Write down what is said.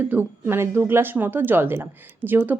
দু গ্লাস মতো জল দিলাম, যেহেতু।